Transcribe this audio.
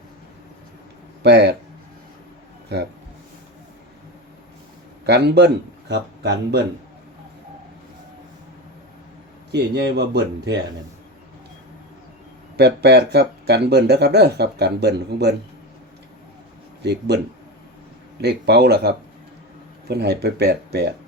8 ครับ กันเบิ้ลครับ กันเบิ้ล เจ๊ใหญ่ว่าเบิ้ลแท้นั่น 88 ครับ กันเบิ้ลเด้อครับเด้อครับ กันเบิ้ลของเบิ้ล เลขเบิ้ล เลขเป๋าล่ะครับ เพิ่นให้ไป 88